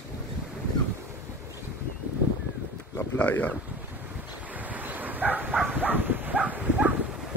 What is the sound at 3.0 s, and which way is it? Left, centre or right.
Speech, centre.